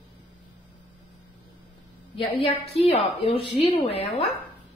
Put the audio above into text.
E aí aqui, ó, eu giro ela.